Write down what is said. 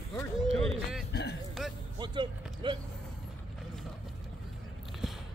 1, 2, let.